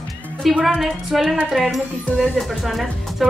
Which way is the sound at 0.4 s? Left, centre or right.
Centre.